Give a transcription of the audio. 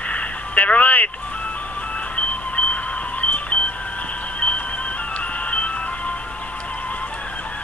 Never mind.